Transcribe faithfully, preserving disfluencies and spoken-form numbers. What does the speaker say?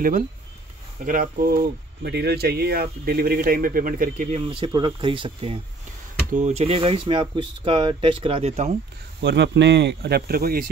Available. अगर आपको material चाहिए, आप डिलीवरी के टाइम में पेमेंट करके भी हमसे प्रोडक्ट खरीद सकते हैं। तो चलिए गाइस, मैं आपको इसका टेस्ट करा देता हूँ और मैं अपने अडेप्टर को ए सी।